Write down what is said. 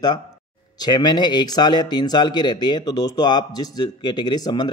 6 महीने, 1 साल या 3 साल की रहती है। तो दोस्तों आप जिस कैटेगरी से संबंध